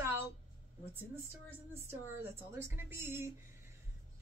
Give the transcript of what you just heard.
Out. What's in the store is in the store. That's all there's going to be.